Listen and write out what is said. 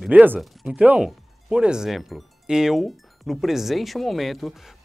Beleza? Então, por exemplo, eu, no presente momento,